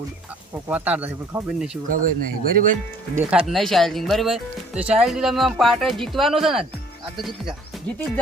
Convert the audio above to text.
કોક વતાડતા છે પણ ખબર નહીં શું. ખબર નહીં, બરાબર? દેખાત નહીં સાહિલજી, બરાબર? તો સાહિલજી, તમે આમ પાટે જીતવાનો છે ને? આ તો જીતી જા. જીતી જ.